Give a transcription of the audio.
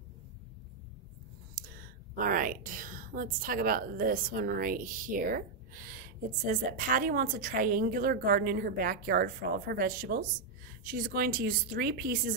All right, let's talk about this one right here. It says that Patty wants a triangular garden in her backyard for all of her vegetables. She's going to use 3 pieces.